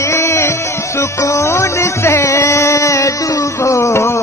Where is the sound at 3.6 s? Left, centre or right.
Left.